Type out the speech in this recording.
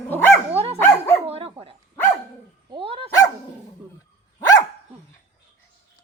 ഓരോ സബ്ജക്റ്റിനും ഓരോ കുര, ഓരോ സബ്ജക്റ്റിനും.